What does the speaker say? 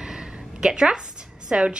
Get dressed. So